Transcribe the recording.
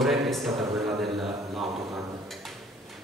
È stata quella dell'AutoCAD.